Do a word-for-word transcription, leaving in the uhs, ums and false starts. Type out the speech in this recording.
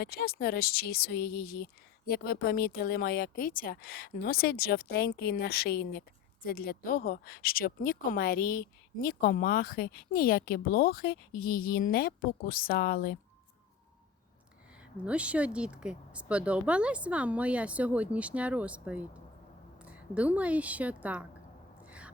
Одночасно розчісує її. Як ви помітили, моя киця носить жовтенький нашийник. Це для того, щоб ні комарі, ні комахи, ніякі блохи її не покусали. Ну що, дітки, сподобалась вам моя сьогоднішня розповідь? Думаю, що так.